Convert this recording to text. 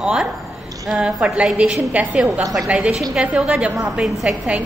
और फर्टिलाइजेशन कैसे होगा? फर्टिलाइजेशन कैसे होगा? जब वहाँ पे इंसेक्ट्स आएंगे।